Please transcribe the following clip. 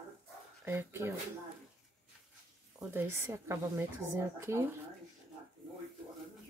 Aí aqui, ó. Olha esse acabamentozinho aqui.